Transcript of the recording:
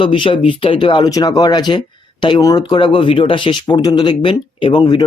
বিষয় বিস্তারিত আলোচনা করার আছে, তাই অনুরোধ করে রাখবো ভিডিওটা শেষ পর্যন্ত দেখবেন এবং ভিডিও।